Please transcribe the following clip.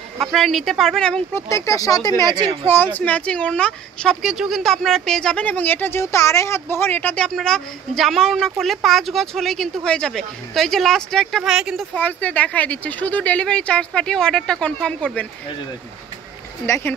আপনারা নিতে পারবেন এবং প্রত্যেকটার সাথে matching false, matching ওড়না সবকিছু কিন্তু আপনারা পেয়ে যাবেন। এবং এটা যেহেতু 2.5 হাত বহর, এটাতে আপনারা জামা ওড়না করলে 5 গজ হলেই কিন্তু হয়ে যাবে। তো এই যে লাস্টে একটা ভাইয়া কিন্তু ফলস দিয়ে দেখায় দিচ্ছে, শুধু ডেলিভারি চার্জ পাঠিয়ে অর্ডারটা কনফার্ম করবেন। দেখেন।